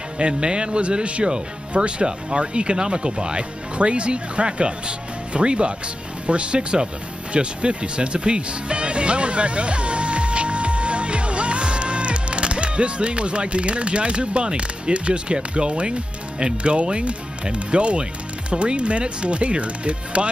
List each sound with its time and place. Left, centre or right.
0.4 s speech: right